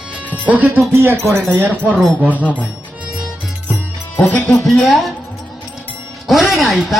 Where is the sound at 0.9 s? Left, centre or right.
Right.